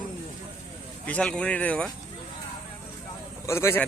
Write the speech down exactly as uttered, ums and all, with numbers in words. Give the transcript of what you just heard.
বিশাল company বাবা। ও তো কইছে।